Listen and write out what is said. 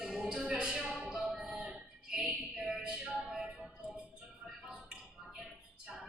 모두별 실험보다는 개인별 실험을 좀 더 중점을 해가지고 더 많이 하면 좋지 않을까.